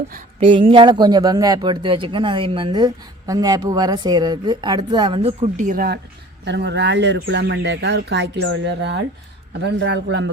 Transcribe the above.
அப்படியே இங்கால கொஞ்சம் வெங்காயப்பூ எடுத்து வச்சுக்கணும். அதையும் வந்து வெங்காயப்பூ வர செய்கிறதுக்கு. அடுத்ததாக வந்து குட்டி இறால் பாருங்க, ஒரு இறால் ஒரு குழம்புண்டாக்கா ஒரு 1/4 கிலோ உள்ள இறால். அப்புறம் இறால் குழம்பு.